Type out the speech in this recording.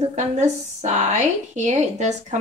Look on the side here, it does come